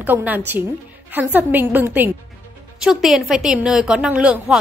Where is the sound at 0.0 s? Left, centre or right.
Right.